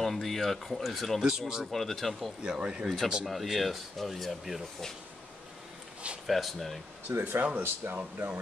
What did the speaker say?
On the is it on the corner of one of the temple? Yeah, right here. You can see the Temple Mount. picture. Yes. Oh yeah, beautiful. Fascinating. So they found this down.